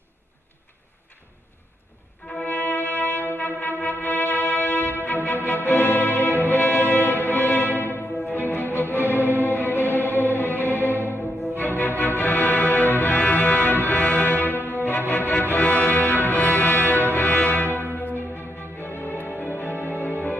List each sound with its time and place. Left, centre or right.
2.4 s music: left